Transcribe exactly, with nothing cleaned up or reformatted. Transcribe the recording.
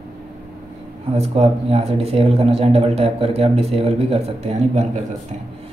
और इसको आप यहाँ से डिसेबल करना चाहें डबल टैप करके आप डिसेबल भी कर सकते हैं, यानी बंद कर सकते हैं।